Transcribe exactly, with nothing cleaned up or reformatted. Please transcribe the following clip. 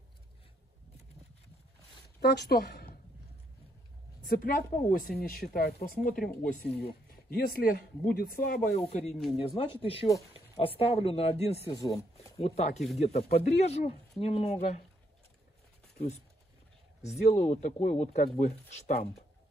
Так что цыплят по осени считать. Посмотрим осенью. Если будет слабое укоренение, значит, еще оставлю на один сезон. Вот так их где-то подрежу немного. То есть сделаю вот такой вот как бы штамб.